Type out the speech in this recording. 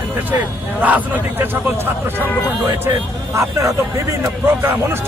দেশে রাজনৈতিক যে সকল ছাত্র সংগঠন রয়েছে, আপনারা তো বিভিন্ন প্রোগ্রাম অনুষ্ঠান।